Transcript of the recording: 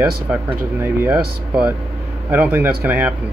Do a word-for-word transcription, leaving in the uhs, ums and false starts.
S if I printed in A B S, but I don't think that's gonna happen.